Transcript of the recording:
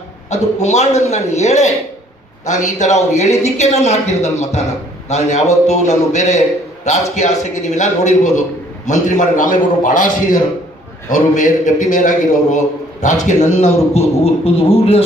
ಅದು ಕುಮಾರಣ್ಣನ ನಾನು ಹೇಳೇ, ನಾನು ಈ ಥರ ಅವ್ರು ಹೇಳಿದ್ದಕ್ಕೆ ನಾನು ಹಾಕಿರೋದಲ್ಲ ಮತನ. ನಾನು ಯಾವತ್ತೂ ನಾನು ಬೇರೆ ರಾಜಕೀಯ ಆಸೆಗೆ ನೀವೆಲ್ಲ ನೋಡಿರ್ಬೋದು, ಮಂತ್ರಿ ಮಾಡಿ ರಾಮೇಗೌಡರು ಭಾಳ ಸೀನಿಯರ್, ಅವರು mayor, deputy mayor ಆಗಿರೋರು, ರಾಜಕೀಯ ನನ್ನವರು.